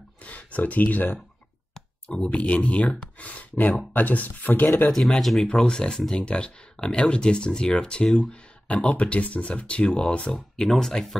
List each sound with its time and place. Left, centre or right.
0.2 s speech: left
2.2 s speech: left
4.8 s speech: centre
5.5 s speech: centre
10.3 s speech: centre